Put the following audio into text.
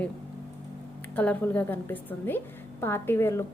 కలర్ఫుల్గా కనిపిస్తుంది. Party wear look.